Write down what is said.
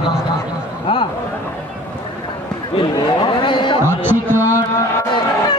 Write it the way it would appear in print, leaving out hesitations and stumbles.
अच्छी शॉट।